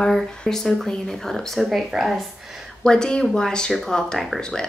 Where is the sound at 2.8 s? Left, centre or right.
Centre.